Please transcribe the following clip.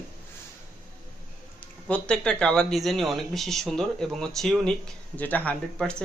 প্রত্যেকটা কালার ডিজাইনই অনেক বেশি সুন্দর এবং হচ্ছে ইউনিক, যেটা 100%